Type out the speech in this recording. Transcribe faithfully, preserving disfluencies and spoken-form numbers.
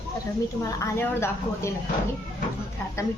तर मी तुम्हाला आल्यावर दाखवते नक्की. तर आता मी.